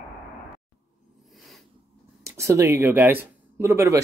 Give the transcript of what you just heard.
So there you go, guys. A little bit of a